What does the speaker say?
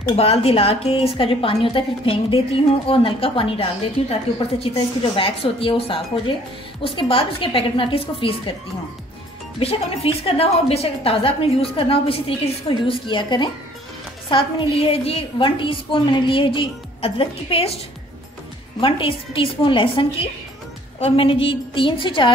उबाल दिला के इसका जो पानी होता है फिर फेंक देती हूँ और नल का पानी डाल देती हूँ ताकि ऊपर से अच्छी तरह इसकी जो वैक्स होती है वो साफ़ हो जाए। उसके बाद उसके पैकेट बना के इसको फ्रीज़ करती हूँ। बेशक आपने फ्रीज़ करना हो, बेशक ताज़ा आपने यूज़ करना हो, इसी तरीके से इसको यूज़ किया करें। साथ मैंने ली है जी 1 टीस्पून मैंने ली है जी अदरक की पेस्ट, 1 टीस्पून लहसुन की, और मैंने जी 3 से 4।